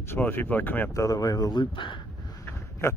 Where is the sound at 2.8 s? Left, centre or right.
Left.